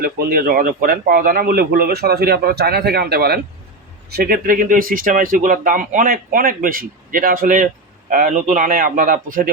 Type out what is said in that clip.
Phone দিয়ে যোগাযোগ করেন, পাওয়া যায় না বললে ভুল হবে, সরাসরি আপনারা চায়না থেকে আনতে পারেন। সেক্ষেত্রে কিন্তু এই সিস্টেম আইসিগুলোর দাম অনেক অনেক বেশি, যেটা আসলে নতুন আনে আপনারা পোষাইতে।